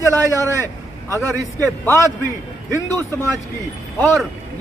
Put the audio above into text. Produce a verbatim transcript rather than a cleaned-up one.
जलाए जा रहे हैं। अगर इसके बाद भी हिंदू समाज की और।